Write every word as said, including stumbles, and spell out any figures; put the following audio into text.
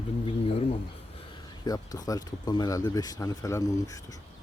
Bilmiyorum ama yaptıkları toplam herhalde beş tane falan olmuştur.